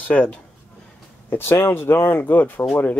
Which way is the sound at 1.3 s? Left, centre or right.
Left.